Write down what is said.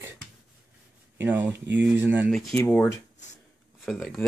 You know, use, and then the keyboard for like